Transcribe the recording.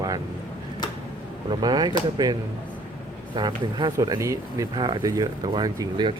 วัน ผลไม้ก็จะเป็น 3-5 ส่วนอันนี้ในภาพอาจจะเยอะแต่ว่าจริงๆเลือก